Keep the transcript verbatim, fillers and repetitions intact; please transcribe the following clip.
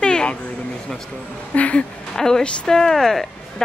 The algorithm is messed up. I wish the